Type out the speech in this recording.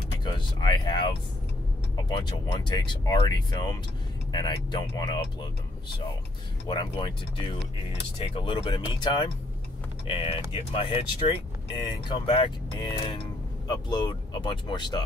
Because I have a bunch of one takes already filmed and I don't want to upload them. So what I'm going to do is take a little bit of me time and get my head straight and come back and upload a bunch more stuff.